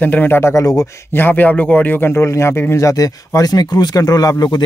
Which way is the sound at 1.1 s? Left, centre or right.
Left.